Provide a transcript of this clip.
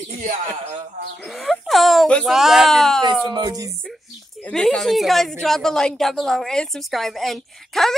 Yeah. Oh, Put some laughing face emojis in the Make sure you guys drop a like down below and subscribe and comment.